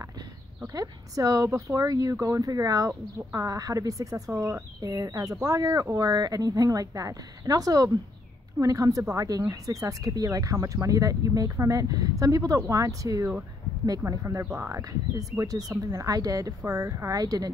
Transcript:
Okay, so before you go and figure out how to be successful as a blogger or anything like that, and also when it comes to blogging, success could be like how much money that you make from it. Some people don't want to make money from their blog, which is something that I did for, or I didn't.